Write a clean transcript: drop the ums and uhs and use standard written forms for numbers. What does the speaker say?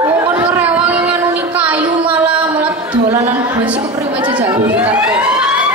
Wong kon ngrewangi nganuni kayu malah dolanan bae sih kepriwe jajal.